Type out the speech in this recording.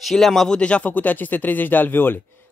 Și le-am avut deja făcute aceste 30 de alveole.